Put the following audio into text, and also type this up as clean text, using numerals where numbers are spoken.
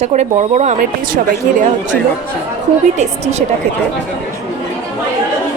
করে বড় বড় আমের পিস সবাইকে দেওয়া হচ্ছিল, খুবই টেস্টি সেটা খেতে।